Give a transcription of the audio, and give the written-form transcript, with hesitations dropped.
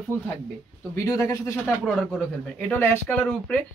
ফুল থাকবে। তো ভিডিও দেখার সাথে সাথে আপনি অর্ডার করে ফেলবেন। এটা হলো অ্যাশ কালারের উপরে।